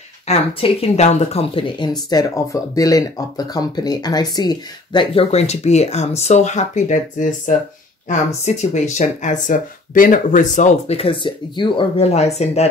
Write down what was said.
Taking down the company instead of building up the company. And I see that you're going to be so happy that this situation has been resolved, because you are realizing that.